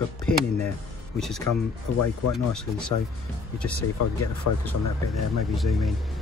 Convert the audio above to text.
A pin in there which has come away quite nicely, so you just see if I can get the focus on that bit there, maybe zoom in.